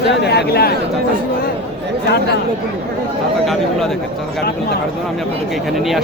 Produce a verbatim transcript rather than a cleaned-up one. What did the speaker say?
দেখেন, চাচা গাভিগুলো দেখেন, চাচা গাভিগুলো দেখার জন্য আমি আপনাদেরকে এখানে নিয়ে।